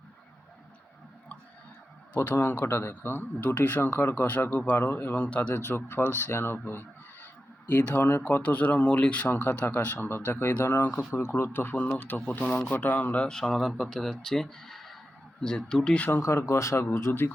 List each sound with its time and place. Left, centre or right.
2.3 s speech: left
4.3 s speech: left
5.1 s speech: left
5.5 s speech: left
7.7 s speech: left
8.4 s speech: left
9.3 s speech: left
11.9 s speech: left
13.2 s speech: centre
16.2 s speech: left
17.1 s speech: left